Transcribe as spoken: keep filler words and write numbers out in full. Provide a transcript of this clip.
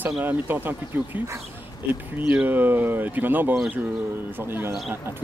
Ça m'a mis tenté un coup de pied au cul. Et puis, euh, et puis maintenant, bon, je, j'en ai eu un, un, un tout.